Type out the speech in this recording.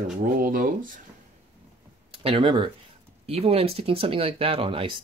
Roll those. And remember, even when I'm sticking something like that on, I